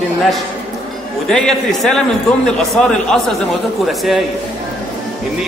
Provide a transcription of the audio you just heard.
النشأ. وديت رسالة من ضمن الآثار، الأثر زي ما قلت لكم رسائل ان.